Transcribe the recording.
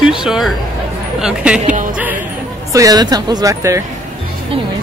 Too short. Okay. So yeah, the temple's back there. Anyways.